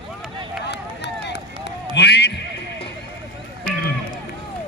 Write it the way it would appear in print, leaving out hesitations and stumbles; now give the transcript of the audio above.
Wide.